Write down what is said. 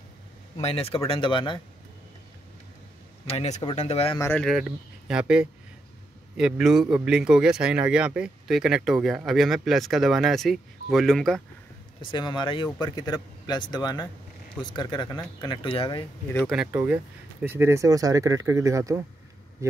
Minus का button दबाना है। माइनस का बटन दबाया, हमारा रेड यहाँ पे ये ब्लू ब्लिंक हो गया, साइन आ गया यहाँ पे, तो ये कनेक्ट हो गया। अभी हमें प्लस का दबाना है ऐसी वॉल्यूम का, तो सेम हमारा ये ऊपर की तरफ प्लस दबाना है, पुश करके रखना है, कनेक्ट हो जाएगा ये। ये देखो कनेक्ट हो गया। तो इसी तरह से और सारे कनेक्ट करके दिखाता हूँ। ये।